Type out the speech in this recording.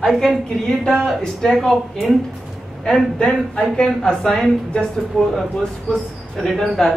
I can create a stack of int and then I can assign just push return.